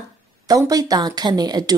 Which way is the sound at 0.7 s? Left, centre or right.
Right.